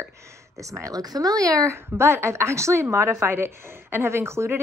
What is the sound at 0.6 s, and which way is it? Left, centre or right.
Speech, right.